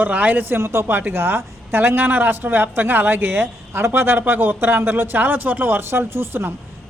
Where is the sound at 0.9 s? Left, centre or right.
Right.